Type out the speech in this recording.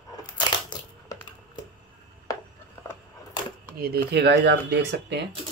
ये देखिए गाइस, आप देख सकते हैं।